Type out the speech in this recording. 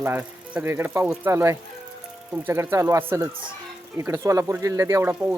सगळीकडे पाऊस चालू आहे, तुमच्याकडे चालू असेलच. इकडे सोलापूर जिल्ह्यात एवढा पाऊस.